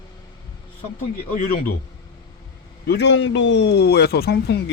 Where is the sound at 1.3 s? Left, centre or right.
Left.